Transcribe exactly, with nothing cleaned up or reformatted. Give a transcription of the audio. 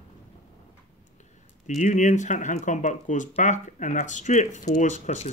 The Union's hand-to-hand combat goes back, and that's straight fours because there's